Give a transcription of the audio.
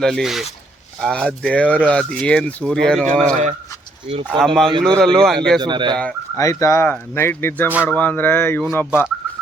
ಅಲ್ಲಿ ಆ ದೇವರು ಅದ್ ಏನ್ ಸೂರ್ಯನೋ, ಆ ಮಂಗಳೂರಲ್ಲೂ ಹಂಗೆ ಸುತ್ತ. ಆಯ್ತಾ, ನೈಟ್ ನಿದ್ದೆ ಮಾಡುವ ಅಂದ್ರೆ ಇವನೊಬ್ಬ.